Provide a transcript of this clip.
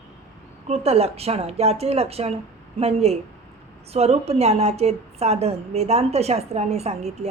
कृतलक्षण, ज्याचे लक्षण म्हणजे स्वरूप ज्ञानाचे साधन वेदांतशास्त्राने सांगितले.